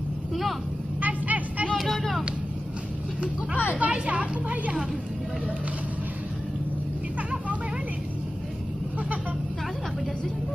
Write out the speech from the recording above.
No. Ais, ais, ais. No, no, no. Aku bayar, aku bayar. Bayar. Eh, taklah kau bayar balik. Tak rasa tak pedas dia.